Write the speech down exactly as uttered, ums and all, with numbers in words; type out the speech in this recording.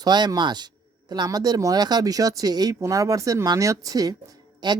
ছয় মাস। তাহলে আমাদের মনে রাখার বিষয় হচ্ছে এই পনেরো পার্সেন্ট মানে হচ্ছে এক।